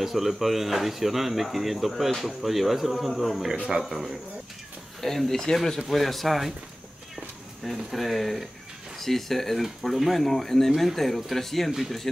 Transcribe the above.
Eso le pagan adicional 1.500 pesos para llevárselo a Santo Domingo. Exactamente. En diciembre se puede asar entre, por lo menos en el mes entero, 300 y 300.